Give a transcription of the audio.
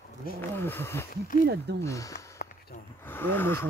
Oh, ça fait flipper là-dedans. Putain. Ouais, moi je